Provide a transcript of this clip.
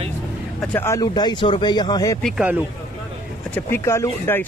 अच्छा, आलू 250 रुपये यहाँ है, पिक आलू। अच्छा, पिक आलू 250।